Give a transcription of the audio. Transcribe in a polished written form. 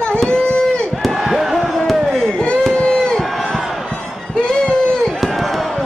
¡Sí! ¡Bien fuerte! ¡Sí! ¡Sí!